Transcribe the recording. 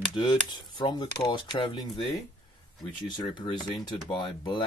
Dirt from the cars traveling there, which is represented by black.